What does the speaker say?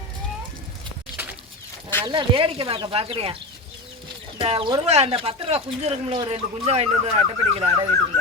நல்லா வேடிக்கை பார்க்க பார்க்குறேன். இந்த 1 ரூபா, அந்த 10 ரூபா குஞ்சு இருக்கும்ல, ஒரு 2 குஞ்சு வாங்கிட்டு வந்து அட்டைப்படிக்கல அடை வீட்டுக்குள்ள.